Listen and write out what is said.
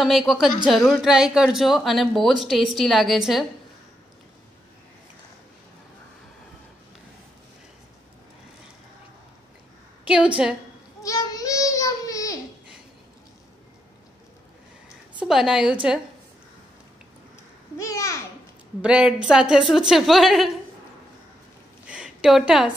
તમે એક વખત જરૂર ટ્રાય કરજો અને બહુ જ ટેસ્ટી લાગે છે. કેવું છે? શું બનાવ્યું છે? બ્રેડ સાથે શું છે પણ? ટોઠા.